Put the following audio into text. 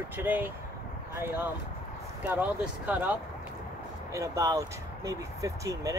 Today, I got all this cut up in about maybe 15 minutes.